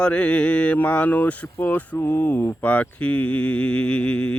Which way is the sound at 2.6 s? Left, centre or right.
Left.